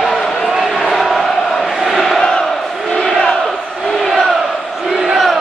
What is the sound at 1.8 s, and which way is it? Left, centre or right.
Crowd, centre.